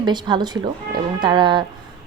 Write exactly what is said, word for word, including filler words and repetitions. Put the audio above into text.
বেশ ভালো ছিল এবং তারা।